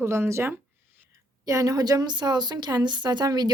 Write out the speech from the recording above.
Kullanacağım. Yani hocamız sağ olsun, kendisi zaten video